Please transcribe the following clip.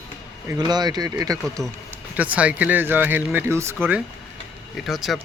এগুলা এটা কত? এটা সাইকেলে যারা হেলমেট ইউজ করে, এটা হচ্ছে।